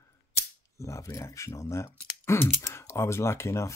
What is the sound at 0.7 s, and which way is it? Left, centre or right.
Speech, left.